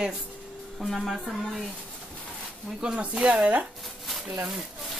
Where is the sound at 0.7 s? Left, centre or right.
Centre.